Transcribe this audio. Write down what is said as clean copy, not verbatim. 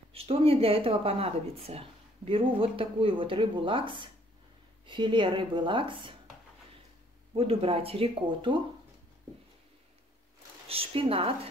Что мне для этого понадобится? Беру вот такую вот рыбу лакс, филе рыбы лакс. Буду брать рикотту, шпинат.